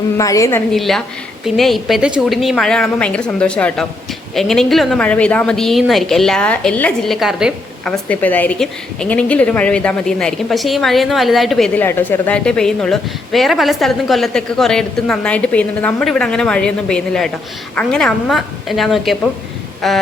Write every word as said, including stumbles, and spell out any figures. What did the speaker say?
മഴയും നനഞ്ഞില്ല. പിന്നെ ഇപ്പോഴത്തെ ചൂടിന് ഈ മഴ കാണുമ്പോൾ ഭയങ്കര സന്തോഷമാണ് കേട്ടോ. എങ്ങനെയെങ്കിലും ഒന്ന് മഴ പെയ്താൽ മതി എന്നായിരിക്കും എല്ലാ എല്ലാ ജില്ലക്കാരുടെയും അവസ്ഥ ഇപ്പോൾ ഇതായിരിക്കും, എങ്ങനെയെങ്കിലും ഒരു മഴ പെയ്താൽ മതി എന്നായിരിക്കും. പക്ഷേ ഈ മഴയൊന്നും വലുതായിട്ട് പെയ്തില്ല കേട്ടോ, ചെറുതായിട്ടേ പെയ്യുന്നുള്ളൂ. വേറെ പല സ്ഥലത്തും കൊല്ലത്തൊക്കെ കുറേ ഇടത്തും നന്നായിട്ട് പെയ്യുന്നുണ്ട്. നമ്മുടെ ഇവിടെ അങ്ങനെ മഴയൊന്നും പെയ്യുന്നില്ല കേട്ടോ. അങ്ങനെ അമ്മ ഞാൻ നോക്കിയപ്പം.